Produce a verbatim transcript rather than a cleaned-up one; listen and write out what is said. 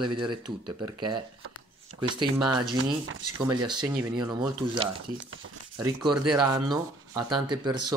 Vedere tutte, perché queste immagini, siccome gli assegni venivano molto usati, ricorderanno a tante persone.